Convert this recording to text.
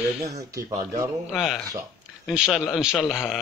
كيف قالوا. ان شاء الله، ان شاء الله.